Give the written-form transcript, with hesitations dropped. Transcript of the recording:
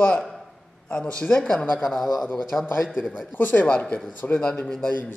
は自然界の中のアドがちゃんと入ってれば個性はあるけど、それなりにみんないい。